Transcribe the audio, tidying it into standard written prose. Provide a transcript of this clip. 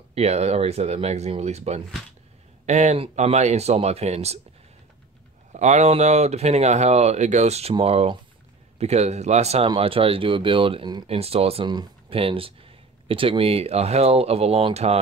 Yeah, I already said that magazine release button. And I might install my pins. I don't know, depending on how it goes tomorrow, because last time I tried to do a build and install some pins, it took me a hell of a long time.